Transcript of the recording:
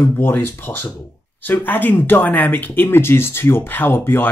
What is possible? So adding dynamic images to your Power BI